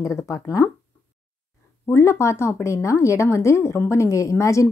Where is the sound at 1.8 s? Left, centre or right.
Left.